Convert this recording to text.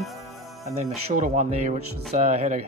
And then the shorter one there, which has had a